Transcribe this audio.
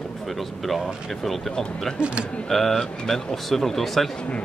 Oppføre oss bra i forhold til andre, men også i forhold til oss selv.